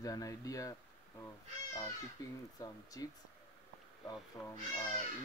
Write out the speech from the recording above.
An idea of keeping some chicks from.